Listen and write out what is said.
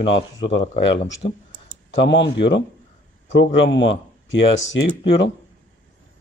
1600 olarak ayarlamıştım. Tamam diyorum. Programımı PLC'ye yüklüyorum.